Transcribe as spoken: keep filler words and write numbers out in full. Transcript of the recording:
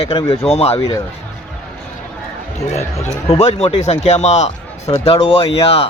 કાર્યક્રમ યોજવામાં આવી રહ્યો છે. ખૂબ જ મોટી સંખ્યામાં શ્રદ્ધાળુઓ અહીંયા.